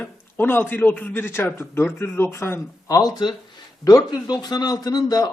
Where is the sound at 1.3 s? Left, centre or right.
Left.